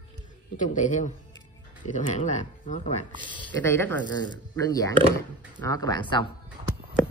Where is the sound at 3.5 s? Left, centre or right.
Centre.